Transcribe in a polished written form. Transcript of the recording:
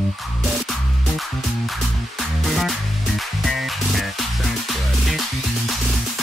(no speech)